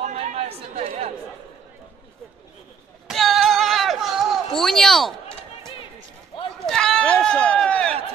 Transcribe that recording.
Pugno!